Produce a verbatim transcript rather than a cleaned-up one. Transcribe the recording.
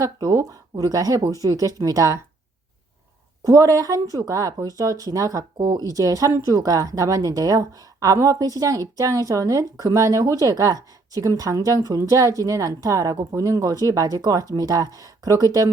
생각도 우리가 해볼 수 있겠습니다. 구월의 한 주가 벌써 지나갔고 이제 삼 주가 남았는데요. 암호화폐 시장 입장에서는 그만의 호재가 지금 당장 존재하지는 않다라고 보는 것이 맞을 것 같습니다. 그렇기 때문에